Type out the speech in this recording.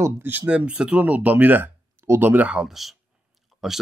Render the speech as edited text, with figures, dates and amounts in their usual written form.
İçinde müstetir olan o damire. O damire haldir.